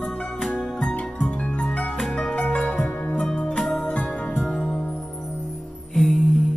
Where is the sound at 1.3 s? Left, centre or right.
Left.